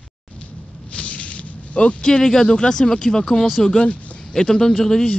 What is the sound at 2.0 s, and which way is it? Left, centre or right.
A man's voice, centre.